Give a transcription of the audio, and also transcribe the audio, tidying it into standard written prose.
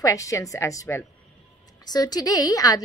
Questions as well. So today I'd